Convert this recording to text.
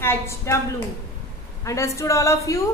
Understood all of you?